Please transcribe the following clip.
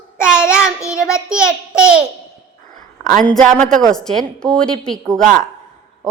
ഉത്തരം 28. അഞ്ചാമത്തെ ക്വസ്റ്റ്യൻ, പൂരിപ്പിക്കുക.